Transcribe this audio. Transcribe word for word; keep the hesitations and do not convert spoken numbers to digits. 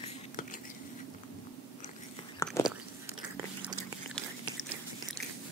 (no speech)